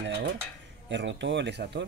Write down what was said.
Generador, el rotor, el estator.